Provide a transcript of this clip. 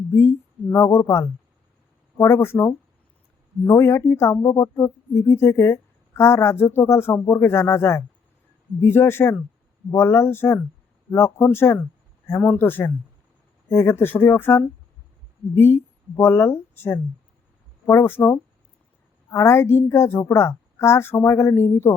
B নগরপাল। পরের প্রশ্ন, নৈহাটি তাম্রপত্র লিপি থেকে কার রাজত্বকাল সম্পর্কে জানা যায়? বিজয় সেন, বল্লাল সেন, লক্ষণ সেন, হেমন্ত সেন। এক্ষেত্রে সঠিক অপশান বি বল্লাল সেন। পরের প্রশ্ন, আড়াই দিন কা ঝোপড়া কার সময়কালে নির্মিত?